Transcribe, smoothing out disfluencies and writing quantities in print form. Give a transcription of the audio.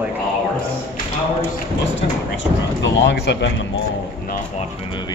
Like hours. Hours. Most of the time in a restaurant. The longest I've been in the mall not watching a movie.